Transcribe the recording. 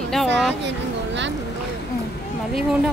Đâu à? Mà li hôn đâu.